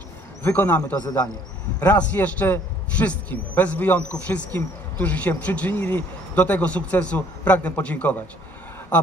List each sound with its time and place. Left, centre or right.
0.4 s speech: left